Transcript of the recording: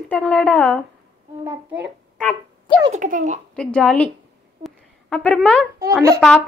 வச்சுக்கிட்டாங்களாடா? கட்டி வச்சுக்கிட்டாங்க. ஜாலி. அப்புறமா அந்த பாப்பா.